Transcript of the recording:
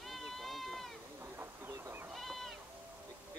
जो गांव देख रहे हैं ये है फिरोजाबाद। एक।